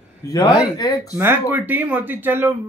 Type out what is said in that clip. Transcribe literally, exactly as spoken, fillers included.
यार एक मैं कोई टीम होती चलो।